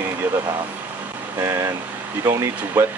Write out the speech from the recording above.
The other half. And you don't need to wet